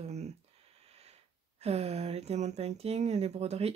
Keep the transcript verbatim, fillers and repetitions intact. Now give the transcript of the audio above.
Euh, les diamond painting, les broderies.